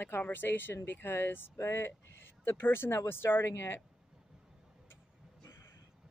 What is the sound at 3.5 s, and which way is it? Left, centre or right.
Speech, left.